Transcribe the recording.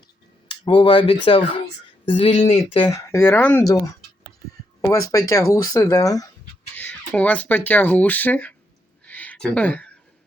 Вова обіцяв звільнити віранду. У вас потягуси, да? У вас потягуші. Ой.